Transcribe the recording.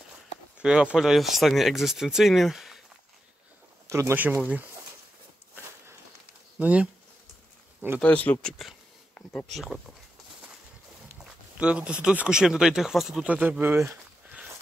Twoja folia jest w stanie egzystencyjnym. Trudno się mówi. No nie? No to jest lubczyk. Po przykład. To skosiłem tutaj te chwasty, tutaj te były.